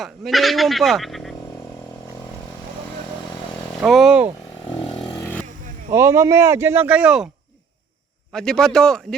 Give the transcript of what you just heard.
May naiwan pa. Oo. Oo, mamaya, dyan lang kayo. At di pa to, di.